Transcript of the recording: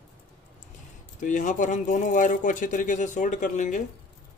तो यहाँ पर हम दोनों वायरों को अच्छे तरीके से सोल्ड कर लेंगे।